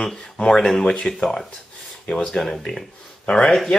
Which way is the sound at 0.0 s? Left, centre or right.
Centre.